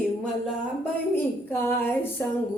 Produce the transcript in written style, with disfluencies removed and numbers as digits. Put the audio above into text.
मला बाई मी काय सांगू.